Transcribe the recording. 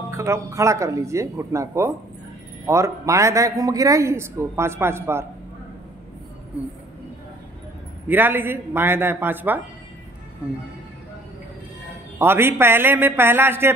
खड़ा कर लीजिए घुटना को और बाएं दाएं घूम गिराइए इसको 5-5 बार। गिरा लीजिए बाएं दाएं 5 बार। अभी पहले में पहला स्टेप।